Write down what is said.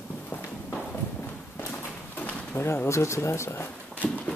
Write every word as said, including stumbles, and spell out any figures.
Oh my god, let's go to that side.